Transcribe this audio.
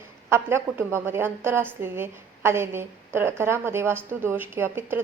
आपल्या कुटुंबामध्ये अंतर असलेले आलेले तर घरामध्ये वास्तुदोष किंवा पितृ.